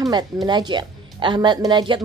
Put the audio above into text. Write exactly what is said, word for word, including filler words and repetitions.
Ahmad Minajat. Ahmad Minajat.